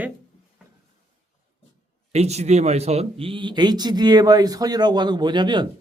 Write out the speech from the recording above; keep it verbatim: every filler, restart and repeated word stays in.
HDMI 선. 이 HDMI 선이라고 하는 건 뭐냐면